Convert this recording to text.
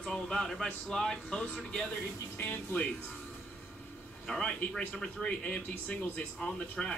It's all about. Everybody slide closer together if you can, please. All right, heat race number 3, AFT Singles is on the track.